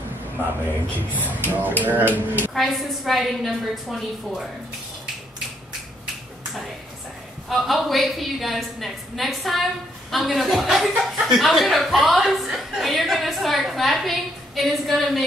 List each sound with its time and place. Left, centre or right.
1.5 s speech: right
2.5 s speech: centre
7.4 s speech: centre